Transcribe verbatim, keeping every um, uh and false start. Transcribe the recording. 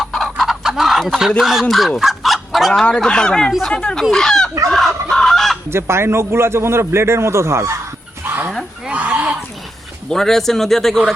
ওকে ছেড়ে দিও না কিন্তু, ওরা আর একে পারবে না। যে পায়ের নখগুলো আছে বন্ধুরা, ব্লেডের মতো ধার। বোনেরা এসেছে নদিয়া থেকে, ওরা।